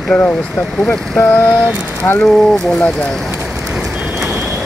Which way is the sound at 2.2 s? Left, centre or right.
Centre.